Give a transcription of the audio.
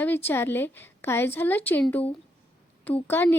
विचारले, काय झालं चिंटू, तू का?